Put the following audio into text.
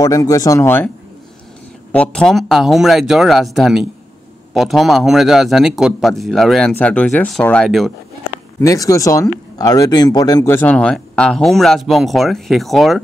Important question হয়, প্ৰথম আহোম ৰাজ্যৰ ৰাজধানী, প্ৰথম আহোম ৰাজ্যৰ ৰাজধানী ক'ত পাতিছিল? আৰু এই এনচাৰটো হৈছে চৰাইদেউত। নেক্সট কুৱেশ্যন, আৰু এইটো ইম্পৰ্টেণ্ট কুৱেশ্যন হয়, আহোম ৰাজবংশৰ শেষৰ।